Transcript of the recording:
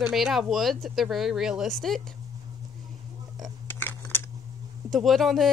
They're made out of wood. They're very realistic. The wood on